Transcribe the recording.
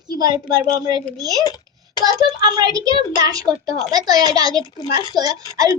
কি বানাতে পারবো আমরা এটা দিয়ে? প্রথম আমরা এটাকে ম্যাশ করতে হবে, তো এটা আগে থেকে ম্যাশ করে আর।